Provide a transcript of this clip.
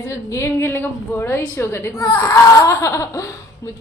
इसको गेम खेलने का बड़ा ही शौक है। देखो।